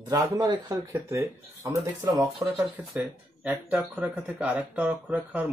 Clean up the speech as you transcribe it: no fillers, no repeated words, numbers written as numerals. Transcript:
দ্রাঘিমা রেখার ক্ষেত্রে আমরা দেখছিলাম অক্ষরেখার ক্ষেত্রে একটা অক্ষরেখা থেকে আরেকটা অক্ষরেখার।